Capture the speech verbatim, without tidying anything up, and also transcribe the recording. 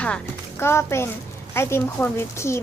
ค่ะ ก็เป็นไอติมโคนวิปครีม